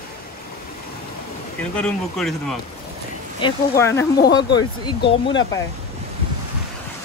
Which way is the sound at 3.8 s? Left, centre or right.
Centre.